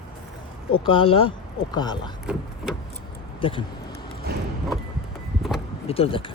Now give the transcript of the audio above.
ওকালা ওকালা, দেখেন ভিতর দেখেন।